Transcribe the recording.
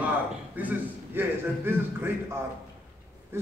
R. This is, yes, and this is great R.